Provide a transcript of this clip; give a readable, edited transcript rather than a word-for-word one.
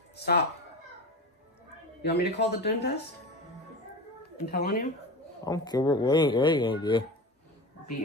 Stop. You want me to call the dentist? And tell on you? I don't care what are you gonna do? Beat.